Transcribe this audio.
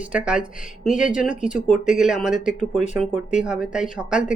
কাজ নিজের জন্য কিছু করতে গেলে আমাদের তো একটু পরিশ্রম করতেই হবে। তাই সকাল থেকে।